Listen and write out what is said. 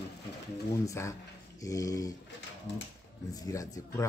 Kuunza nzira dzekurapa.